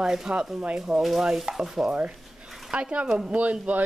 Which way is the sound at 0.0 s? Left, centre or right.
Centre.